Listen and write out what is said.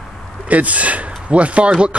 It's as far as what